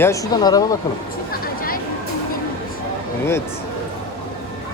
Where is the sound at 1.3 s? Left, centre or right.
Left.